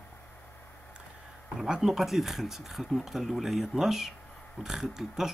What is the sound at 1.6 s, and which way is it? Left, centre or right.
Speech, centre.